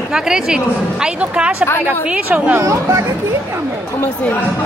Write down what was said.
Não acredito. Aí no caixa pega a ficha ou não? Não, paga aqui, meu amor. Como assim?